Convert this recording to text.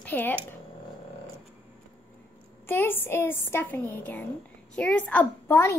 Pip. This is Stephanie again. Here's a bunny.